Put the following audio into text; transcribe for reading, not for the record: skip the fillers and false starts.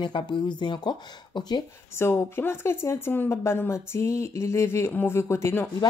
K ap reuze ankò, ok. So, pye maskreti an, timoun, m p ap ba nou manti, li leve move kote. Non, li pa.